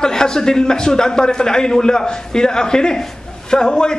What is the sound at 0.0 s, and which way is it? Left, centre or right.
A man's voice, centre.